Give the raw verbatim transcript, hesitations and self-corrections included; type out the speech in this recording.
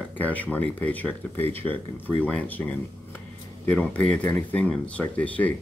Cash money, paycheck to paycheck, and freelancing, and they don't pay into anything. And it's like they say,